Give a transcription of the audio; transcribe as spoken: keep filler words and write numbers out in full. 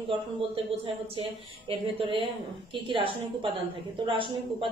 গঠন বলতে বোঝায় হচ্ছে এর ভেতরে কি কি রাসায়নিক উপাদান থাকে। তো রাসায়নিক উপাদান।